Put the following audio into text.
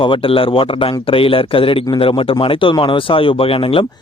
Power tiller, water tank, trailer, கதிரடி மிந்திரம் மற்றும் அனைத்து விதமான விவசாய உபகரணங்களும்.